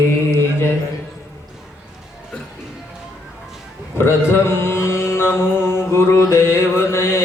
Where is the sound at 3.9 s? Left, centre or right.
Left.